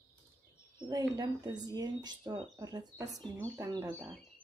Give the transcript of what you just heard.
Dhe i lëmë të ziejnë kështu rreth 5 minuta ngadalë.